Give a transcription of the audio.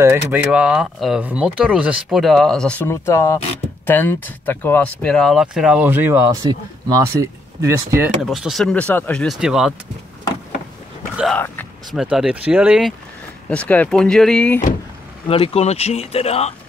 Bývá v motoru ze spoda zasunutá tent, taková spirála, která ohřívá, má asi 200 nebo 170 až 200 W. Tak, jsme tady přijeli. Dneska je pondělí, velikonoční teda.